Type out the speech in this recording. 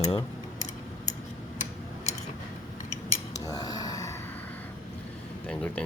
땡글땡.